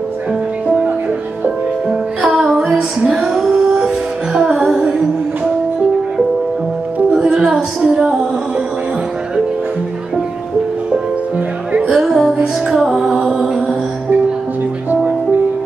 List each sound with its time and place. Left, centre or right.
0.7 s music: right
2.2 s music: centre
7.3 s a sound: centre
11.9 s music: centre